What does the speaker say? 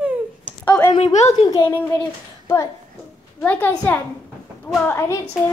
Oh, and we will do gaming videos, but like I said, well, I didn't say.